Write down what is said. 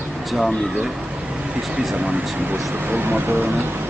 Camide hiçbir zaman için boşluk olmadığını.